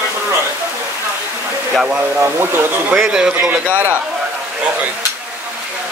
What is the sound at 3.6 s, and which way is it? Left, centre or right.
Speech, right.